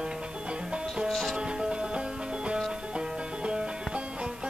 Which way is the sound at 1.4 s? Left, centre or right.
Right.